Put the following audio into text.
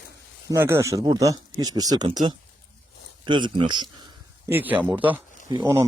Şimdi arkadaşlar, burada hiçbir sıkıntı gözükmüyor. İlk yağmurda bir 10.